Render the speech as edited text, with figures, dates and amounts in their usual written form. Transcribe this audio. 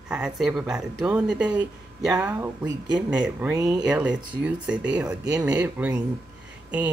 How's everybody doing today? Y'all, we getting that ring. LSU said they are getting that ring.